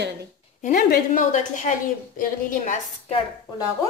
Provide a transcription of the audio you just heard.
يغلي. هنا من بعد ما وضعت الحليب يغلي لي مع السكر و l'arôme.